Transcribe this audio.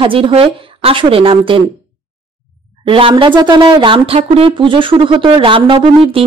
হাজির হয়ে আসরে নামতেন। রামরাজাতলায় রাম ঠাকুরের পুজো শুরু হতো রামনবমীর দিন।